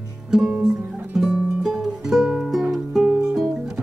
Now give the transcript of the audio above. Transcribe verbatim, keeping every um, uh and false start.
(no speech)